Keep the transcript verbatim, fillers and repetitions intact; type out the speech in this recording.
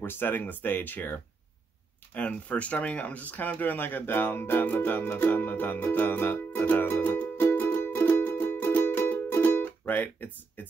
We're setting the stage here. And for strumming, I'm just kind of doing like a down, down, down, down, down, down, down, down, down, down, down, right? It's, it's